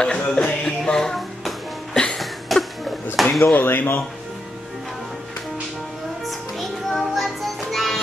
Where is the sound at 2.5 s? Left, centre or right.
Centre.